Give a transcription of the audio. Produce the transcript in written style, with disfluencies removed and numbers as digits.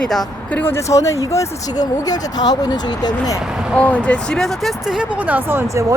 그리고 이제 저는 이거에서 지금 5개월째 다 하고 있는 중이기 때문에 이제 집에서 테스트 해보고 나서 이제.